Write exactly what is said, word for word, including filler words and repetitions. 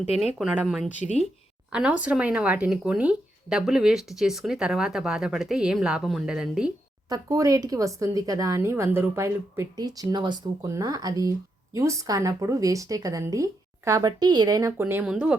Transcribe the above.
ఉంటేనే కొనడం మంచిది. అనవసరమైన వాటిని కొని డబ్బులు వేస్ట్ చేసుకుని తర్వాత బాధపడితే ఏం లాభం ఉండదండి. తక్కువ రేటుకి వస్తుంది కదా అని వంద రూపాయలు పెట్టి చిన్న వస్తువు కొన్నా అది యూస్ కానప్పుడు వేస్టే కదండి. కాబట్టి ఏదైనా కొనే ముందు.